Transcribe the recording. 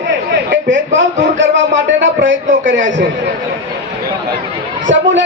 એ ભેદભાવ દૂર કરવા માટેના પ્રયત્નો કર્યા છે. સમૂહ.